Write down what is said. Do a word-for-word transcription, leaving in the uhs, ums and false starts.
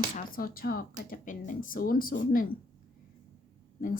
สาวโสดชอบก็จะเป็นหนึ่งศูนย์ศูนย์หนึ่ง หนึ่ง